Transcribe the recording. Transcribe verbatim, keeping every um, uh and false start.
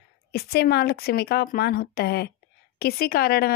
इससे माँ लक्ष्मी का अपमान होता है। किसी कारण।